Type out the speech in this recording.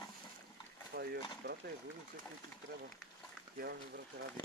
Pa još, brate, žurim sve kući treba. Keva mi, brate, radi.